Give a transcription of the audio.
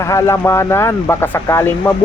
Halamanan, baka sakaling mabuhay.